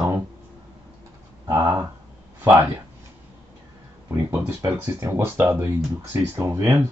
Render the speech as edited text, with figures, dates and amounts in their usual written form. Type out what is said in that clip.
À falha. Por enquanto, espero que vocês tenham gostado aí do que vocês estão vendo.